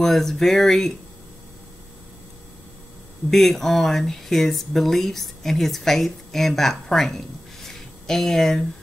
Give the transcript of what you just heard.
Was very big on his beliefs and his faith and about praying. And